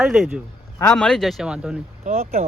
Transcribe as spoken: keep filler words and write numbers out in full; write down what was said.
દેજો. હા, મળી જશે, વાંધો નહીં. તો ઓકે.